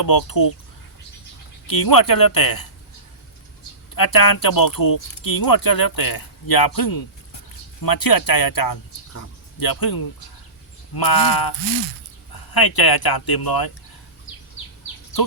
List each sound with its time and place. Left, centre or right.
0.0 s speech: left
1.6 s speech: left
3.9 s speech: left